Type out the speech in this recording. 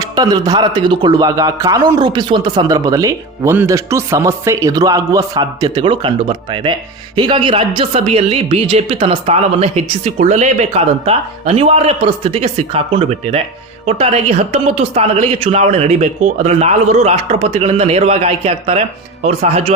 ನಿರ್ಧಾರ ತೆಗೆದುಕೊಳ್ಳುವಾಗ, ಕಾನೂನು ರೂಪಿಸುವಂಥ ಸಂದರ್ಭದಲ್ಲಿ ಒಂದಷ್ಟು ಸಮಸ್ಯೆ ಎದುರಾಗುವ ಸಾಧ್ಯತೆಗಳು ಕಂಡು ಬರ್ತಾ ಇದೆ. ಹೀಗಾಗಿ ರಾಜ್ಯಸಭೆಯಲ್ಲಿ ಬಿಜೆಪಿ ತನ್ನ ಸ್ಥಾನವನ್ನು ಹೆಚ್ಚಿಸಿಕೊಳ್ಳಲೇಬೇಕಾದಂಥ ಅನಿವಾರ್ಯ ಪರಿಸ್ಥಿತಿಗೆ ಸಿಕ್ಕಾಕೊಂಡು ಬಿಟ್ಟಿದೆ. ಒಟ್ಟಾರೆಯಾಗಿ 19 ಸ್ಥಾನಗಳಿಗೆ ಚುನಾವಣೆ ನಡಿಬೇಕು. ಅದರಲ್ಲಿ ನಾಲ್ವರು ರಾಷ್ಟ್ರಪತಿಗಳಿಂದ ನೇರವಾಗಿ ಆಯ್ಕೆ ಆಗ್ತಾರೆ. ಅವರು ಸಹಜವಾಗಿ.